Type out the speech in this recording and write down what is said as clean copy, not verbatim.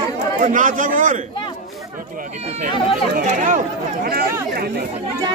नाचा और।